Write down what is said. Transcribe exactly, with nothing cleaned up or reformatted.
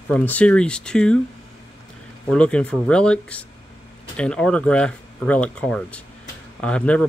From Series two, we're looking for relics and autograph relic cards. I have never